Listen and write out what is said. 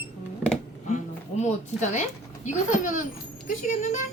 만 원. 어머, 진짜네? 이거 사면은 끝이겠는데?